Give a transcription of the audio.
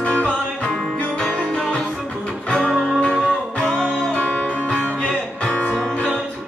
Find you really love someone. Oh, oh, yeah. Sometimes.